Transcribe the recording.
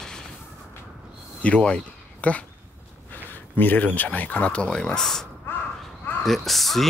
色合いが見れるんじゃないかなと思います。で、水